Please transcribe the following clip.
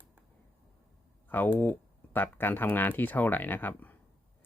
เขาตัดการทำงานที่เท่าไหร่นะครับ